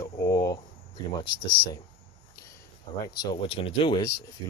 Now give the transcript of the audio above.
They're all pretty much the same. All right, so what you're going to do is, if you